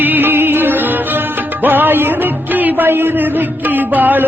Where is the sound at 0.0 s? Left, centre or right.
Right.